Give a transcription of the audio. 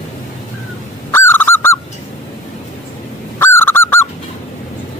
(no speech)